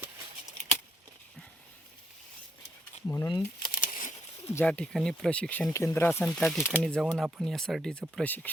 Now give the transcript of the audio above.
म्हणून ज्या ठिकाणी प्रशिक्षण केंद्र असेल त्या ठिकाणी जाऊन आपण SRTचं प्रशिक्षण.